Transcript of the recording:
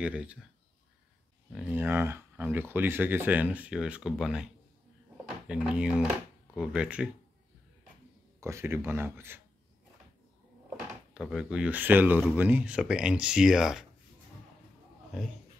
रहेछ। यहाँ हामीले खोलिसकेछ, हेर्नुहोस् यो यसको बनाइ, यो न्युको ब्याट्री कसरी बनाएको छ। तपाईँको यो सेलहरू पनि सबै एनसिआर है।